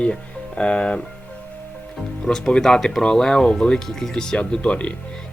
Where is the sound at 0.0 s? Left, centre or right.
Left.